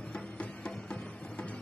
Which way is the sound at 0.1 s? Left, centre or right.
Left.